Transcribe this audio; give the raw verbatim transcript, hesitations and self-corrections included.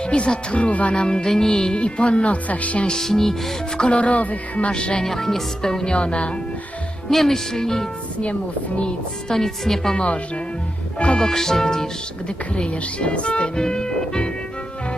I zatruwa nam dni i po nocach się śni w kolorowych marzeniach niespełniona. Nie myśl nic, nie mów nic, to nic nie pomoże. Kogo krzywdzisz, gdy kryjesz się z tym?